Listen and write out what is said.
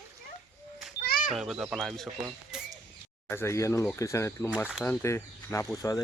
તમે બધા પણ આવી શકો. અહીંયાનું લોકેશન એટલું મસ્ત છે ને તે ના પૂછવા.